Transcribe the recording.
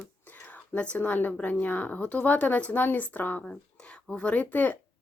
Національне вбрання, готувати національні страви, говорити.